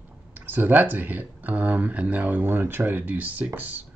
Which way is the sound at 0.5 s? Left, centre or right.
Right.